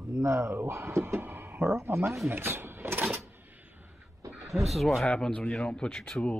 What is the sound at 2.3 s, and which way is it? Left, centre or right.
Drawer open or close, right.